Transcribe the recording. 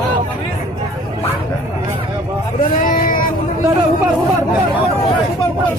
Udah, bubar, bubar, bubar, bubar, bubar.